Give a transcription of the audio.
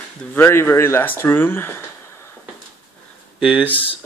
The very, very last room is